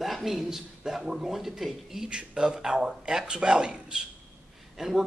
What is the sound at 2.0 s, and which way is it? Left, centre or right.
Speech, centre.